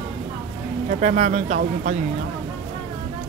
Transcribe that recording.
Kaya pa maraming tao yung kanina.